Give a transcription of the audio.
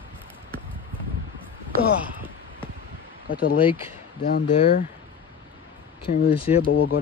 Got the lake down there. Can't really see it, but we'll go